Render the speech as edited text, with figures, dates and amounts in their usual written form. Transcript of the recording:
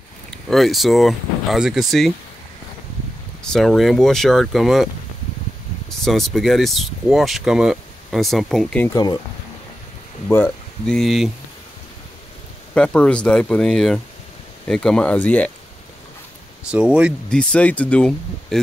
Alright, so as you can see, some rainbow chard come up, some spaghetti squash come up, and some pumpkin come up. But the peppers that I put in here ain't come up as yet. So what I decide to do is